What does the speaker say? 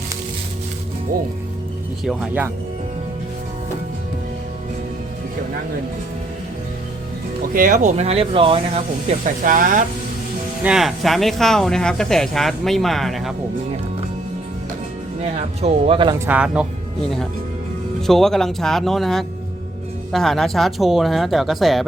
โอ้สีเขียวหายาก สีเขียวหน้าเงิน โอเคครับผมนะฮะเรียบร้อยนะครับผมเสียบสายชาร์จ เนี่ยชาร์จไม่เข้านะครับ กระแสชาร์จไม่มานะครับผมนี่นะครับ เนี่ยครับโชว์ว่ากำลังชาร์จเนาะนี่นะฮะ โชว์ว่ากำลังชาร์จเนาะนะฮะ สถานะชาร์จโชว์นะฮะแต่กระแส